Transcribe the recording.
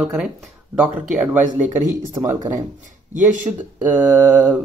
करें, डॉक्टर की एडवाइस लेकर ही इस्तेमाल करें। ये शुद्ध।